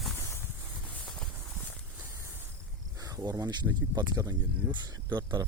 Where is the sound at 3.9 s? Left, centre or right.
Right.